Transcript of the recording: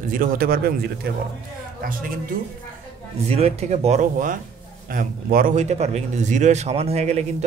Zero হতে পারবে এবং জিরো থেকে বড়। আসলে কিন্তু জিরো এর থেকে বড় হইতে পারবে, কিন্তু জিরো এর সমান হয়ে গেলে কিন্তু।